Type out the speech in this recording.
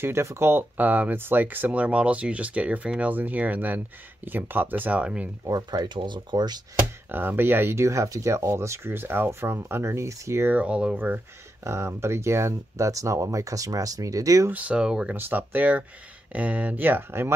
Too difficult. It's like similar models. You just get your fingernails in here and then you can pop this out. I mean, or pry tools, of course. But yeah, you do have to get all the screws out from underneath here, all over. But again, that's not what my customer asked me to do, so we're gonna stop there. And yeah, I might